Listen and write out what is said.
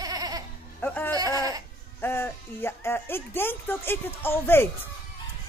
Ja, ik denk dat ik het al weet.